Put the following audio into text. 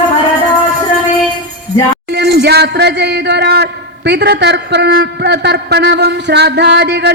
ഭരതാശ്രമേ യാത്ര ചെയ്തൊരാൾ പിതൃതർപ്പണവും ശ്രാദ്ധാദികൾ.